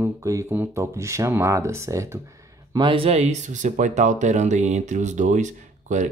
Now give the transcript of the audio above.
Aí como toque de chamada, certo? Mas é isso, você pode estar alterando aí entre os dois.